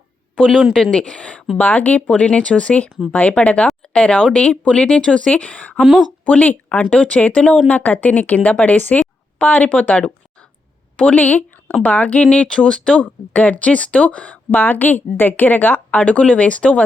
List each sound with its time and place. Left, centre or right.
0.3 s speech: centre